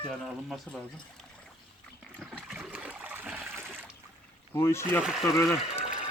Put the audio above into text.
Yani alınması lazım. Bu işi yapıp da böyle.